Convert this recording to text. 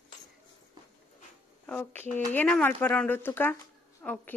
Okay, ಏನ ಮಲ್ಪರೌಂಡು ತುಕ. Okay.